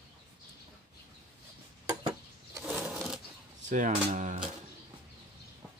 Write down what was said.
这样呢。